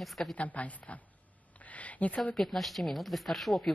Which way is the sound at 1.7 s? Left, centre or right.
Left.